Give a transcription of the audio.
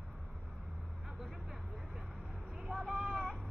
あ、50分、50分。終了です。